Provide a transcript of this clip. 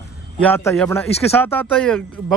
ये आता ही अपना इसके साथ आता है।